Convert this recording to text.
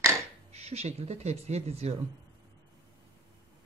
Şu şekilde tepsiye diziyorum.